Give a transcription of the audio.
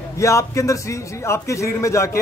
ये आपके अंदर, आपके शरीर में जाके।